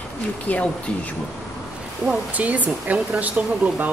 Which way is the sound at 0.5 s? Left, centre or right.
Left.